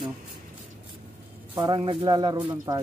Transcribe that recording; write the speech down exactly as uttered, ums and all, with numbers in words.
No? Parang naglalaro lang tayo.